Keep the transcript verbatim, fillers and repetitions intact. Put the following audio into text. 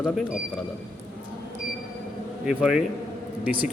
যাবে, অফ করা যাবে। এরপরে ডিসি।